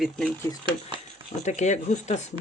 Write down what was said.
Бісквітним тістом. Отаке, як густа.